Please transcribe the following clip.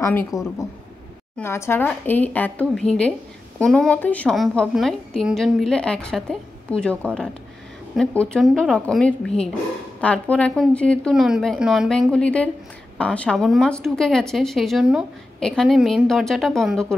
আমি করব। না ছাড়া এই এত ভিড়ে কোনো মতেই সম্ভব নয় তিনজন মিলে একসাথে পুজো করার, মানে প্রচণ্ড রকমের ভিড়। তারপর এখন যেহেতু নন বেঙ্গলিদের শ্রাবণ মাস ঢুকে গেছে, সেই জন্য এখানে মেন দরজাটা বন্ধ করে।